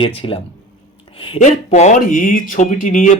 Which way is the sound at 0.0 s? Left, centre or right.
Left.